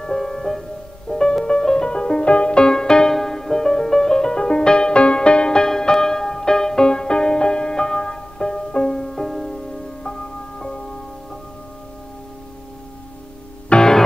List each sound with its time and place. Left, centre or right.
0.0 s music: centre
13.7 s music: left